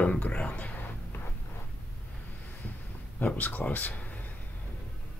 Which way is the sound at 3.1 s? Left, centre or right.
Left.